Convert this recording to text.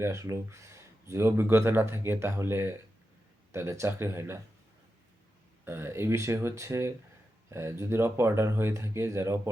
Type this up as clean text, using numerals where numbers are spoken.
আসলে যদি অভিজ্ঞতা না থাকে তাহলে তাদের চাকরি হয় না। এই বিষয় হচ্ছে যদি অপারেটর হয়ে থাকে, যারা।